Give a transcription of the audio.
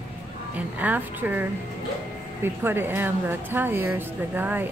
And after we put in the tires, the guy